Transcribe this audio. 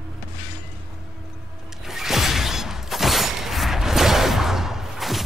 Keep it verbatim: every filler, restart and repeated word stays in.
(no speech)